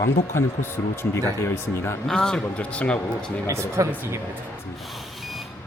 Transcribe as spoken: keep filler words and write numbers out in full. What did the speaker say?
왕복하는 코스로 준비가 네. 되어 있습니다. 음료 수치를 먼저 측정하고 진행하도록 익숙한 하겠습니다. 기계입니다.